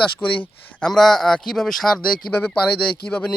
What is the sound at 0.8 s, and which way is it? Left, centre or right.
Speech, centre.